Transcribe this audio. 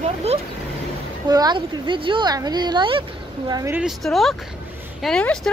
برضو. ولو عجبك الفيديو اعملي لي like واعملي لي اشتراك، يعني اعملي اشتراك.